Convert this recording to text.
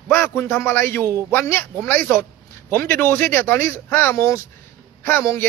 ว่าคุณทำอะไรอยู่วันเนี้ยผมไลฟ์สด ผมจะดูซิเนี่ยตอนนี้5 โมง 5 โมงเย็น.